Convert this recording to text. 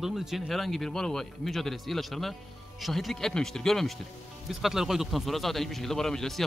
İçin herhangi bir varroa mücadelesi ilaçlarına şahitlik etmemiştir, görmemiştir. Biz katları koyduktan sonra zaten hiçbir şekilde varroa mücadelesi.